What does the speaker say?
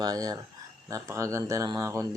Buyer. Napakaganda ng mga.